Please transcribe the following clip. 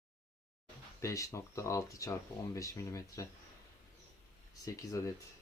5.6 çarpı 15 mm 8 adet.